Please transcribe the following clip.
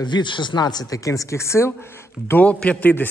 Від 16 кінських сил до 50.